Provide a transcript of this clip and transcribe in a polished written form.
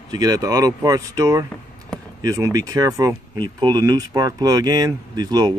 You get at the auto parts store. You just want to be careful when you pull the new spark plug in. These little